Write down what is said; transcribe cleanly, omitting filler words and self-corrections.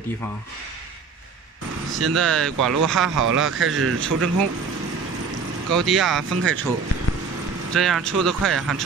地方。现在管路焊好了，开始抽真空，高低压分开抽，这样抽得快还抽。